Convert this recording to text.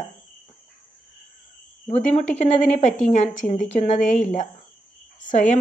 ബുദ്ധിമുട്ടിക്കുന്നതിനെപ്പറ്റി ഞാൻ ചിന്തിക്കുന്നതേയില്ല. സ്വയം.